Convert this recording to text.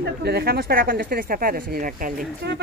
Lo dejamos para cuando esté destapado, señor alcalde.